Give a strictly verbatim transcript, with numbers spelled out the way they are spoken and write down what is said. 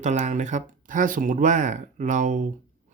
ตารางนะครับ ถ้าสมมุติว่าเรา